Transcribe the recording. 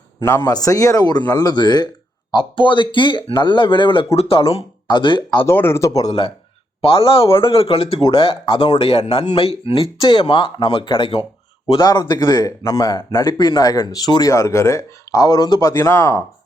நம்ம செய்யற ஒரு நல்லது அப்போதைக்கு நல்ல விளைவில் கொடுத்தாலும் அது அதோடு நிறுத்த போகிறதில்ல. பல வருடங்கள் கழித்து கூட அதனுடைய நன்மை நிச்சயமாக நமக்கு கிடைக்கும். உதாரணத்துக்கு இது நம்ம நடிப்பின் நாயகன் சூர்யா இருக்கார். அவர் வந்து பார்த்திங்கன்னா